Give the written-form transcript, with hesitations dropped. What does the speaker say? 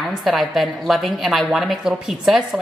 That I've been loving, and I want to make little pizza, so